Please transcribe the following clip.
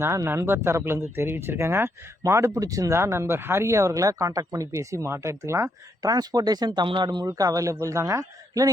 நண்பர் தரப்புலேருந்து தெரிவிச்சிருக்காங்க. மாடு பிடிச்சிருந்தா நண்பர் ஹரி அவர்களை காண்டாக்ட் பண்ணி பேசி மாட்டை எடுத்துக்கலாம். டிரான்ஸ்போர்ட்டேஷன் தமிழ்நாடு முழுக்க அவைலபிள் தாங்க. இல்லை.